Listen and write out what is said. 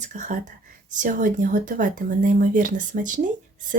Хата. Сьогодні готуватиму неймовірно смачний